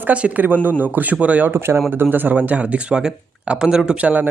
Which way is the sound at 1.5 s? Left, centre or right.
Right.